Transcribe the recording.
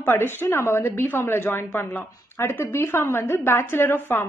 படிச்சுட்டு நம்ம வந்து பிஃபார்ம்ல ஜாயின் பண்ணலாம். அடுத்து பிஃபார்ம் வந்து பேச்சுலர் ஆஃப்.